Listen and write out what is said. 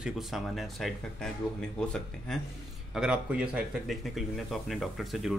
कुछ सामान्य side effect हैं जो हमें हो सकते हैं। अगर आपको ये साइड इफेक्ट देखने के लिए मिले तो अपने डॉक्टर से जरूर।